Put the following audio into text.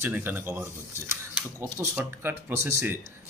এখানে কভার করছে। তো কত শর্টকাট প্রসেসে।